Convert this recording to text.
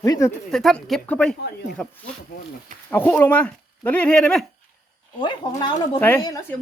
เฮ้ยแต่ท่านเก็บเข้าไปนี่ครับ เอาคุลงมาดอลลี่เทได้ไหม โอ้ยของเราเราบ่เทแล้วเสีย